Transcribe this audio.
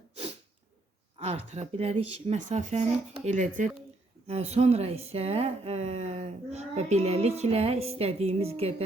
Artıra bilərik məsafəni. Eləcə sonra isə və beləliklə istədiyimiz qədər.